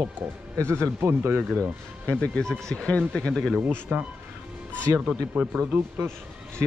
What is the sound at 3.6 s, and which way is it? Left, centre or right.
Speech, right.